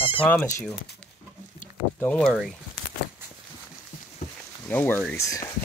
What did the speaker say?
I promise you. Don't worry. No worries.